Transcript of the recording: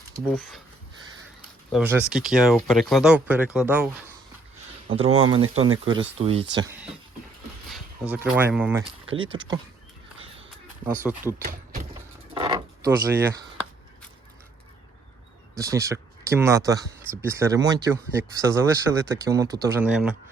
Був. Та вже скільки я його перекладав, перекладав, а дровами ніхто не користується. Закриваємо ми каліточку. У нас от тут теж є, точніше, кімната, це після ремонтів. Як все залишили, так і воно тут вже, мабуть.